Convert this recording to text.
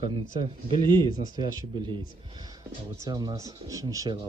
Це бельгієць, настоящий бельгієць. А оце у нас шиншила.